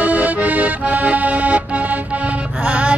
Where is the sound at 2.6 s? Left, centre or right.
Right.